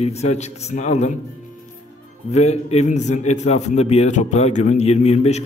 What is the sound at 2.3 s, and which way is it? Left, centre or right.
A man's voice, left.